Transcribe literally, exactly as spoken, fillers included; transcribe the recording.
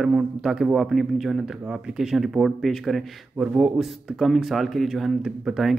ताकि वो अपनी अपनी जो है ना एप्लीकेशन रिपोर्ट पेश करें और वो उस कमिंग साल के लिए जो है ना बताएंगे।